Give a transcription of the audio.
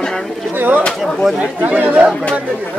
बलिदान।